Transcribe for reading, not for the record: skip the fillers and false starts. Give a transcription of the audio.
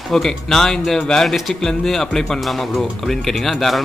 Okay, நான் இந்த வேறு டிஸ்ட்ரிக்ட்லேருந்து அப்ளை பண்ணலாமா ப்ரோ அப்படின்னு கேட்டிங்கன்னா தாராளமாக.